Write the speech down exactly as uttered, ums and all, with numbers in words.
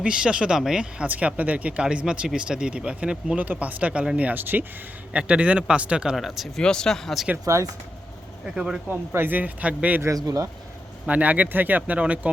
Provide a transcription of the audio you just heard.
অবিশ্বাস্য দামে আজকে আপনাদেরকে কারিজমা থ্রি পিসটা দিয়ে দিব। এখানে মূলত পাঁচটা কালার নিয়ে আসছি, একটা ডিজাইনে পাঁচটা কালার আছে। ভিউয়ার্সরা, আজকের প্রাইস একেবারে কম প্রাইসে থাকবে এই ড্রেসগুলো, মানে আগের থেকে আপনারা অনেক কম।